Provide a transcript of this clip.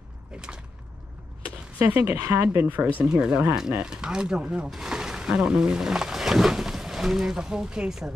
See, I think it had been frozen here, though, hadn't it? I don't know. I don't know either. I mean, there's a whole case of